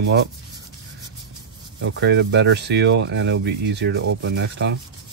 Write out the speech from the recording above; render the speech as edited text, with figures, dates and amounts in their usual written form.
Up. It'll create a better seal and it'll be easier to open next time.